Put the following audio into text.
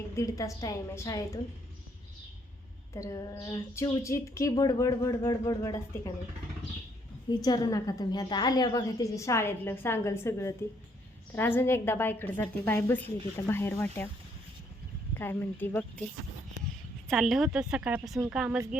1-1.5 तास टाईम आहे शाळेतून. तर चिवची इतकी बडबड बडबड बडबड असते का नाही, विचारू नका तुम्ही. आता आल्या बघा तिच्या शाळेतलं सांगल सगळं ती. तर अजून एकदा बायकडे जाते. बाय बसली तिथं बाहेर वाट्या, काय म्हणती बघते. चाललं होतं सकाळपासून कामच.